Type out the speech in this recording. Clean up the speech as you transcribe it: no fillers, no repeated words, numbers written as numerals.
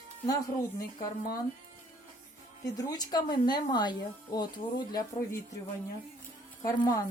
Нагрудний карман. Під ручками немає отвору для провітрювання. Карман.